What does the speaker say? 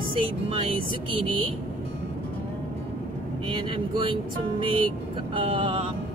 Save my zucchini, and I'm going to make